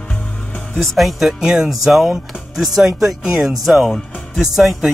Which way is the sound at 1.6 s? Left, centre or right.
Centre.